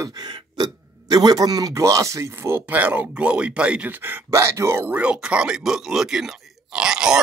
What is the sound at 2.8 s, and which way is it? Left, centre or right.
Speech, centre.